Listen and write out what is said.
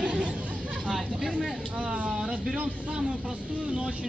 А теперь мы разберем самую простую, но очень